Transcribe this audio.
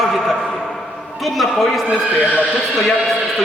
Так є. Тут на поїзд не встигла, тут стоять.